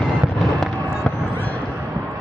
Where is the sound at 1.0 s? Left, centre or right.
Left.